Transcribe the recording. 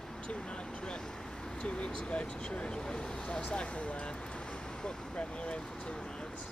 Two-night trip 2 weeks ago to Shrewsbury, so I cycled there, booked the Premier Inn for 2 nights.